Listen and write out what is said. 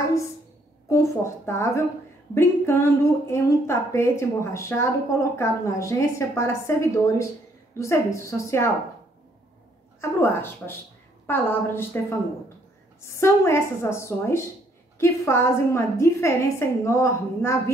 Mais confortável, brincando em um tapete emborrachado colocado na agência para servidores do Serviço Social. Abro aspas, palavra de Stefanotto. São essas ações que fazem uma diferença enorme na vida.